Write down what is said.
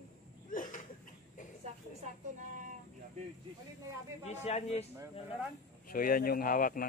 Sakto-sakto na. Ulit na yabi. Yes yan, yes. So yan yung hawak ng